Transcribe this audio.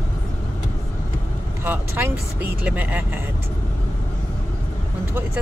Part-time speed limit ahead. Wonder what it